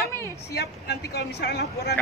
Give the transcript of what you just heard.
Siap nanti kalau misalnya laporan.